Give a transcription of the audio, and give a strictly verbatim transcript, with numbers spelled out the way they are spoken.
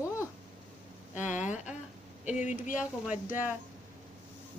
Aa, ebyo ebintu byakoma dda.